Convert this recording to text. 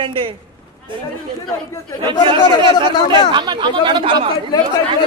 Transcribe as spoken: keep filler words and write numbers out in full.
रुको रुको रुको, थांबा.